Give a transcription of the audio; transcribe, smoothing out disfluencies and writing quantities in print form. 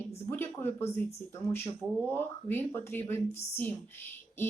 З будь-якої позиції, тому що Бог, він потрібен всім. І